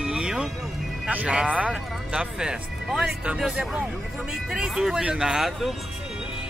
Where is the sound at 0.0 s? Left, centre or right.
Centre.